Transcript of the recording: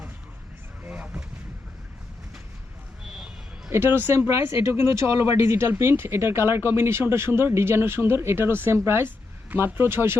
এটারও same price. এটাও কিন্তু হচ্ছে all over digital print. এটার কালার কম্বিনেশনটা সুন্দর, ডিজাইনও সুন্দর। এটারও সেম প্রাইস, মাত্র 600।